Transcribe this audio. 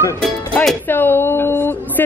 All right, so.